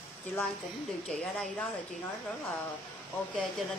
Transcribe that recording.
Chị Loan cũng điều trị ở đây đó, rồi chị nói rất là ok, cho nên.